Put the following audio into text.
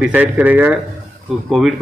Decide करेगा Covid.